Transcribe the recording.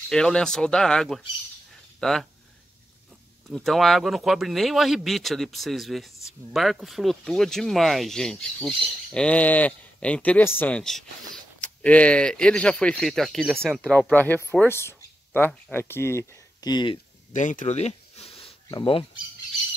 É o lençol da água, tá? Então a água não cobre nem o arrebite ali pra vocês verem. Esse barco flutua demais, gente. É interessante. Ele já foi feito a quilha central para reforço, tá? Aqui dentro ali, tá bom?